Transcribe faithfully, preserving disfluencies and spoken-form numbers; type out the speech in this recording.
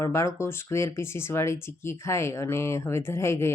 પણ બાળકો સ્ક્વેર પીસીસવાળી ચીક્કી ખાય અને હવે ધરાઈ ગયા.